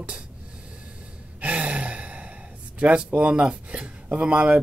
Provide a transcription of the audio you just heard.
Stressful enough of a my